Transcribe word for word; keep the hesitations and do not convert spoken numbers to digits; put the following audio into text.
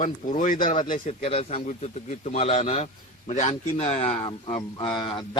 पण पूर्व विदर्भातल्या शेतकऱ्याला सांगू इच्छितो की तुम्हाला ना म्हणजे आणखीन अं, अं, अं,